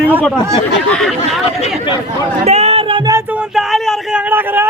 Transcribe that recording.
எங்க போட்டான்? டேய் ரமேஷ், உன் தாலி அறுக்க எங்கடா இருக்கிற?